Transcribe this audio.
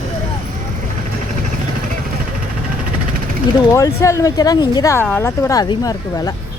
இது ஹோல்சேல் வைக்கிறாங்க. இங்கே தான் எல்லாத்த விட அதிகமாக இருக்குது விலை.